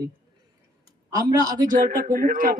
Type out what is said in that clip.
আমরা আগে জলটা কমুক।